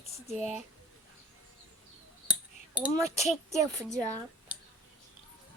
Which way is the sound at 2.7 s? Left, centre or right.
Centre.